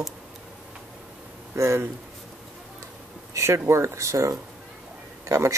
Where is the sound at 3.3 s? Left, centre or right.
Right.